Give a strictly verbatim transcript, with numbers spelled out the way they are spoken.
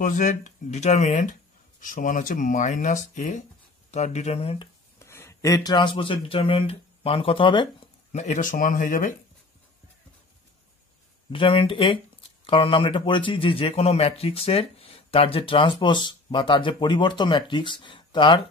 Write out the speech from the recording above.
ট্রান্সপোজের determinant সমান হচ্ছে minus এ তার ডিটারমিনেন্ট। এ ট্রান্সপোজের ডিটারমিনেন্ট মান কত হবে না, এটা সমান হয়ে যাবে ডিটারমিনেন্ট এ, কারণ আমরা এটা পড়েছি যে যে কোনো ম্যাট্রিক্সের তার যে ট্রান্সপোজ বা তার যে পরিবর্ত ম্যাট্রিক্স তার।